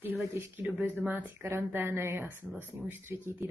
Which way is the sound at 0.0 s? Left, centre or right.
Right.